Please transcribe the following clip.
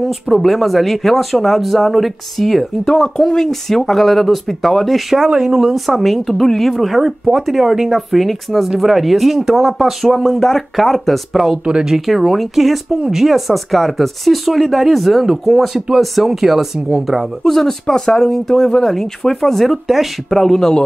Uns problemas ali relacionados à anorexia. Então ela convenceu a galera do hospital a deixar ela ir no lançamento do livro Harry Potter e a Ordem da Fênix nas livrarias, e então ela passou a mandar cartas para a autora J.K. Rowling, que respondia essas cartas, se solidarizando com a situação que ela se encontrava. Os anos se passaram e então Evanna Lynch foi fazer o teste para Luna.